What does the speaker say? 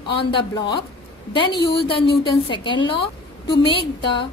On the block, then use the Newton's second law to make the